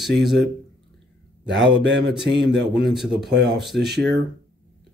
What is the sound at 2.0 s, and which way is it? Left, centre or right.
Speech, centre.